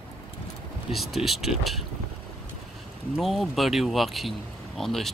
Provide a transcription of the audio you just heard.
Is the street. Nobody walking on the.